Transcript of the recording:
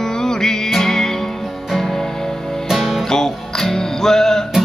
り。僕は。